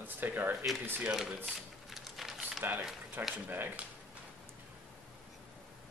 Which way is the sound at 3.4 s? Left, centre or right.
Right.